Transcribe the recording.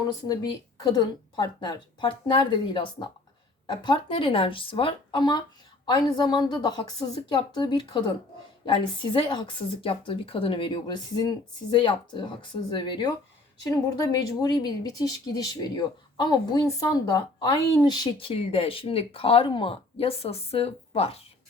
Sonrasında bir kadın partner, partner de değil aslında. Yani partner enerjisi var ama aynı zamanda da haksızlık yaptığı bir kadın. Yani size haksızlık yaptığı bir kadını veriyor burada. Sizin size yaptığı haksızlığı veriyor. Şimdi burada mecburi bir bitiş gidiş veriyor. Ama bu insan da aynı şekilde, şimdi karma yasası var.